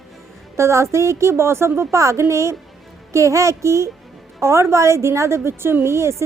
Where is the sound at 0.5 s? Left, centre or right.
Right.